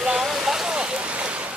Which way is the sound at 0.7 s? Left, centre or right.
Right.